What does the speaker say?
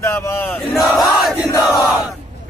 जिंदाबाद जिंदाबाद।